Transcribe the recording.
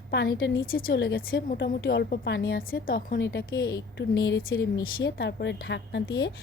পানিটা নিচে চলে গেছে, মোটামুটি অল্প পানি আছে, তখন এটাকে একটু নেড়ে চেড়ে মিশিয়ে তারপরে ঢাকনা দিয়ে।